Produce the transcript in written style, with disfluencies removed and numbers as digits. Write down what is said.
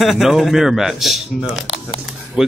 No mirror match. No.